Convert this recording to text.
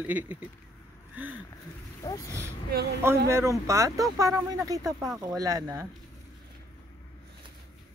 Oy, meron pa? To, parang may nakita pa ako. Wala na.